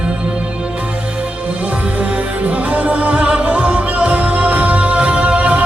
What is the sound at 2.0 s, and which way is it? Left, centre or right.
Music, right.